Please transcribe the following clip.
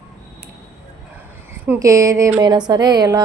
ఇంకేదేమైనా సరే ఎలా.